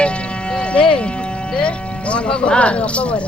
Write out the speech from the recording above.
டேய்.